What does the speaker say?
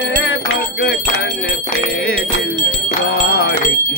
भगतन पे दिलदार।